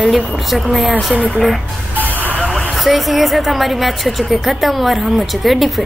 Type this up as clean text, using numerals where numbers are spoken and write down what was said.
जल्दी फुर्सत में यहाँ से निकलो। सो इसी के साथ हमारी मैच हो चुकी है ख़त्म और हम हो चुके हैं डिफीट।